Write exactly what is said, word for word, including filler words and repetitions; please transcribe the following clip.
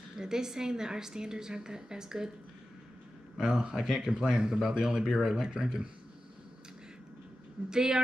Are they saying that our standards aren't that as good? Well, I can't complain. It's about the only beer I like drinking. They are.